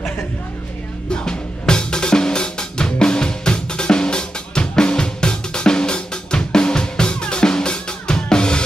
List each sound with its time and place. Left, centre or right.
1.1 s drum: left